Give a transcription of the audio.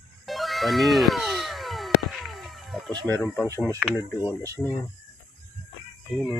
Panis. Tapos meron pang sumusunod doon. Asan na yun? Ayun, oh.